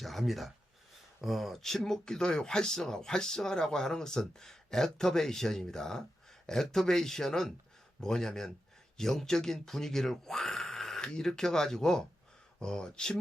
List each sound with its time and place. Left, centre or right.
0.0 s speech: centre